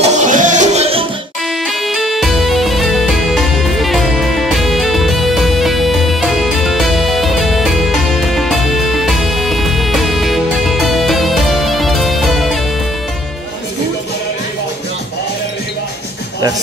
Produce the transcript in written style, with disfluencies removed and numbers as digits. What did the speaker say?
Merci.